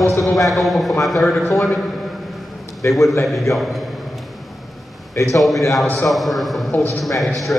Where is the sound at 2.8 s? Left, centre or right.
Left.